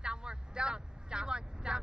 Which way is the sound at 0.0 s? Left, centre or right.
Right.